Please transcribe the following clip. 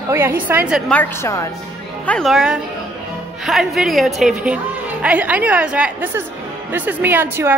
Oh yeah, he signs it Mark Sean. Hi, Laura. I'm videotaping. I knew I was right. This is me on 2 Hour.